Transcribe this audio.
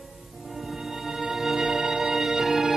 (no speech)